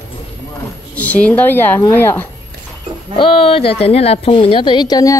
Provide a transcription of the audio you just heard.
Xin đâu già không vậy? Ơ, giờ cho nên là phong nhớ tôi ít cho nên.